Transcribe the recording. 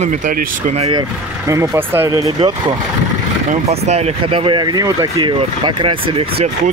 Металлическую наверх. Мы ему поставили лебедку, мы ему поставили ходовые огни вот такие вот, покрасили их в цвет кузова.